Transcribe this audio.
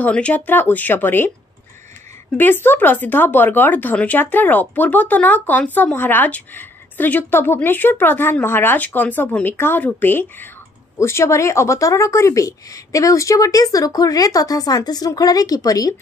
ଧନୁଯାତ୍ରା ଉତ୍ସବରେ ବିଶ୍ୱ ପ୍ରସିଦ୍ଧ ବରଗଡ଼ ଧନୁଯାତ୍ରାର ପୂର୍ବତନ କଂସ ମହାରାଜ ଶ୍ରୀଯୁକ୍ତ ଭୁବନେଶ୍ୱର ପ୍ରଧାନ ମହାରାଜ କଂସ ଭୂମିକା ରୂପେ ଉତ୍ସବରେ ଅବତରଣ କରିବେ। ତେବେ ଉତ୍ସବଟି ସୁରୁଖୁରୁରେ ତଥା ଶାନ୍ତିଶୃଙ୍ଖଳାରେ କିପରି